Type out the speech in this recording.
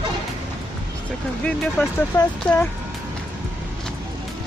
Take a video faster, faster.